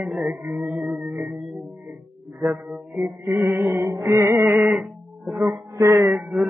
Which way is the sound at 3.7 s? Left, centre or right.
Right.